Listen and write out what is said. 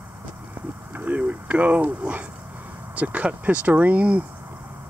There we go. It's a cut pistareen.